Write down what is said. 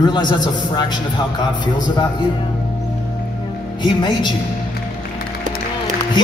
Realize that's a fraction of how God feels about you? He made you. He